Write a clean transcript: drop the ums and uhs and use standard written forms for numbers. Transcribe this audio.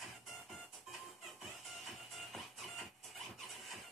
(no speech)